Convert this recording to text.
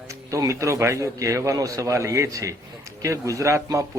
તો મિત્રો, ભાઈઓ, કહેવાનો સવાલ એ છે કે ગુજરાતમાં